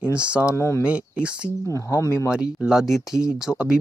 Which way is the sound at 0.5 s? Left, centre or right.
Left.